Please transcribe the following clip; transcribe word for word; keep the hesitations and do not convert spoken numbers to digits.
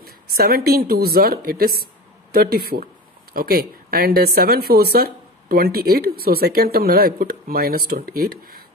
seventeen twos are, it is thirty-four. Okay, and uh, seven fours are twenty-eight. So second term I put minus twenty-eight.